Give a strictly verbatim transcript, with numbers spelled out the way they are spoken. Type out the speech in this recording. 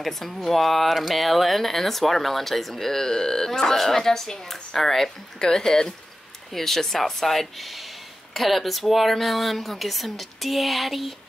Get some watermelon, and this watermelon tastes good. I'm gonna wash my dusty hands. All right, go ahead. He was just outside. Cut up this watermelon. I'm gonna get some to Daddy.